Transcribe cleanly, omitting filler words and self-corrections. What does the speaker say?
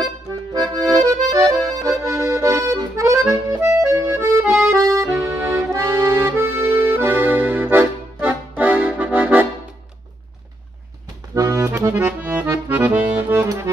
(no speech)